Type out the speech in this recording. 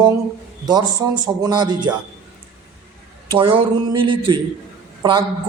দর্শন শ্রবণাদি যা তয়রুন্মিলিত প্রাজ্ঞ।